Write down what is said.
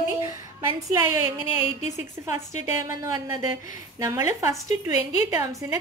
ഇനി മനസ്സിലായോ എങ്ങനെയാണ് 86 ഫസ്റ്റ് ടേം എന്ന് വന്നത്? നമ്മൾ ഫസ്റ്റ് 20 ടേംസിനെ.